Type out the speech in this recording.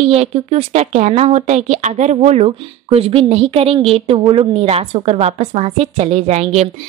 है, क्योंकि उसका कहना होता है कि अगर वो लोग कुछ भी नहीं करेंगे तो वो लोग निराश होकर वापस वहां से चले जाएंगे।